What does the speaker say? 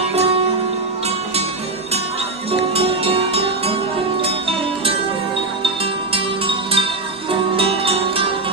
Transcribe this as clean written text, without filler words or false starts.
(no speech)